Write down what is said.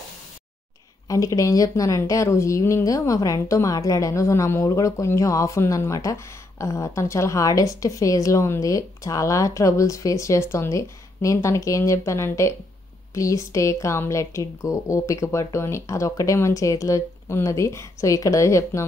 And ఇక్కడ ఏం చెప్తున్నానంటే ఆ రోజు ఈవినింగ్ మా ఫ్రెండ్తో మాట్లాడాను. సో నా మూడ్ కూడా కొంచెం ఆఫ్ ఉందన్నమాట. తను చాలా హార్డెస్ట్ ఫేజ్లో ఉంది, చాలా ట్రబుల్స్ ఫేస్ చేస్తుంది. నేను తనకి ఏం చెప్పానంటే please stay calm, let it go, ఓపిక పట్టు అని. అదొక్కటే మన చేతిలో ఉన్నది. సో ఇక్కడ అదే చెప్తున్నాం.